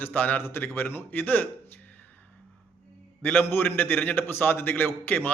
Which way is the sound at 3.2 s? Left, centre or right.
Left.